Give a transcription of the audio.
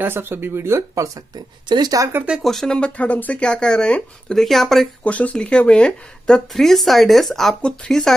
यहाँ सब सभी वीडियो पढ़ सकते हैं। चलिए स्टार्ट करते हैं। Question number third हमसे क्या कह रहे हैं, तो देखिए यहाँ पर एक क्वेश्चन लिखे हुए हैं। The three sides, आपको थ्री साइड।